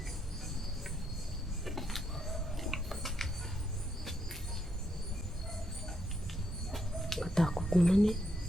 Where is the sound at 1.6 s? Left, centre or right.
Centre.